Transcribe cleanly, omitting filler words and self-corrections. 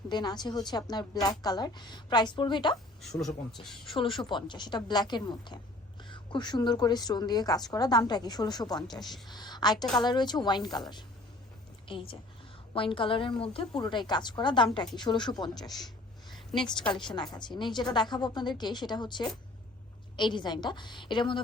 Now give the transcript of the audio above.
দেন আছে হচ্ছে আপনার black colour. Price পড়বে এটা 1650। 1650। এটা ব্ল্যাকের মধ্যে খুব সুন্দর করে স্টোন দিয়ে কাজ করা, দামটা কি 1650। আরেকটা কালার রয়েছে ওয়াইন কালার, এই যে ওয়াইন কালারের মধ্যে পুরোটাই কাজ করা, দামটা কি 1650। নেক্সট কালেকশন দেখাচ্ছি। নেক্সট যেটা দেখাবো আপনাদেরকে সেটা হচ্ছে এই ডিজাইনটা। এটার মধ্যে।